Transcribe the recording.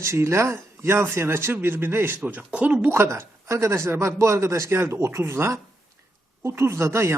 Açıyla yansıyan açı birbirine eşit olacak. Konu bu kadar. Arkadaşlar bak, bu arkadaş geldi 30'la. 30'la da.